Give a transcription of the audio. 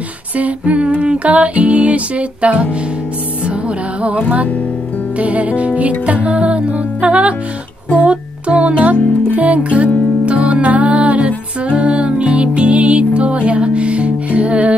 旋回した空を待っていたのだ。ほっとなってぐっとなる罪人や。